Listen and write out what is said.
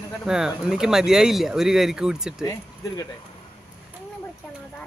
ആ, ഉണ്ണിക്ക് മതിയായില്ല ഒരു കരിക്ക് കുടിച്ചിട്ട്.